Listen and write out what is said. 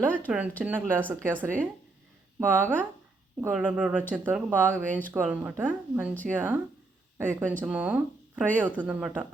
చూడండి, చిన్న గ్లాసు కేసరి బాగా గోల్డెన్ బ్రౌన్ వచ్చేంత వరకు బాగా వేయించుకోవాలన్నమాట. మంచిగా అది కొంచెము ఫ్రై అవుతుందన్నమాట.